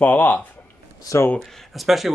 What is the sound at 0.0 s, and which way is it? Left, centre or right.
Speech, left.